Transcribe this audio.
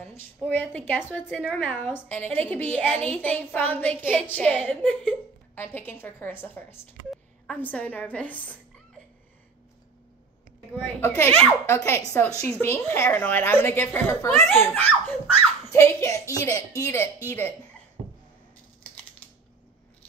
Where we have to guess what's in our mouths, and it can be anything from the kitchen. I'm picking for Carissa first. I'm so nervous. Right here. Okay, so she's being paranoid. I'm gonna give her her first scoop. Take it, eat it, eat it, eat it.